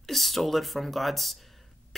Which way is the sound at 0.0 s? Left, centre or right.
Centre.